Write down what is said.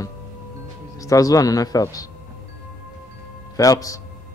Você tá zoando, né, Phelps? Phelps?